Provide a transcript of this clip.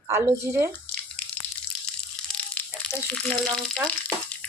কালো জিরে, একটা শুকনো লঙ্কা।